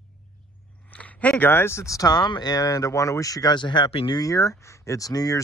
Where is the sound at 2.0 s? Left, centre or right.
Left.